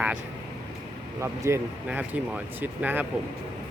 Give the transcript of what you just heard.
าศ รอบเย็นนะครับที่หมอชิดนะครับผม